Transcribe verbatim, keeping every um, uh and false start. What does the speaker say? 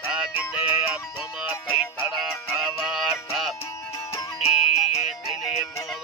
گندے تما تئی تڑا آوار تھا۔